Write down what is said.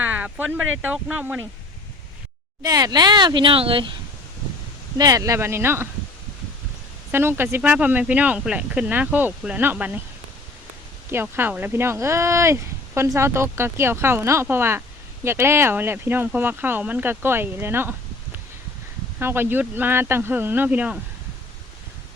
ฝนบ่ได้ตกเนาะมื้อนี้ แดดแล้วพี่น้องเอ้ย แดดแล้วบัดนี้เนาะ สนุกกับสิพาพ่อแม่พี่น้องพู้นแหละขึ้นหน้าโคกพู้นแหละเนาะบัดนี้ เกี่ยวเข่าวแล้วพี่น้องเอ้ยฝนเสาตกก็เกี่ยวเข่าวเนาะเพราะว่าอยากแล้วแหละพี่น้องเพราะว่าเข่าวมันก็ก่อยเลยเนาะ เฮาก็หยุดมาตั้งหึงเนาะพี่น้อง